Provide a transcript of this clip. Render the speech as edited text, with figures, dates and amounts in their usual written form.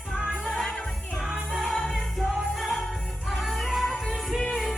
My love is your love, our love is his.